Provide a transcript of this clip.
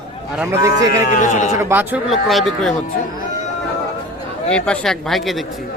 আর আমরা দেখছি এখানে কিন্তু ছোট ছোট বাছুরগুলো ক্রয় বিক্রয় হচ্ছে। এই পাশে এক ভাইকে দেখছি।